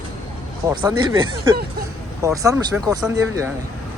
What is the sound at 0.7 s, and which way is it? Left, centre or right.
Speech, centre.